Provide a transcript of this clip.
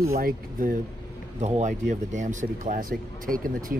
Like the whole idea of the Dam City Classic, taking the team